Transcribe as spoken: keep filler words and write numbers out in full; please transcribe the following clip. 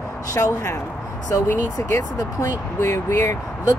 Show him. So we need to get to the point where we're looking.